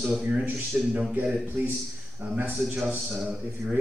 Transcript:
So if you're interested and don't get it, please message us if you're